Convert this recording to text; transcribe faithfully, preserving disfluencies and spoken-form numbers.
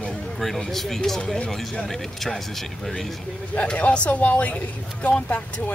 Know, great on his feet, so you know he's gonna make the transition very easy. Uh, also, Wally, going back to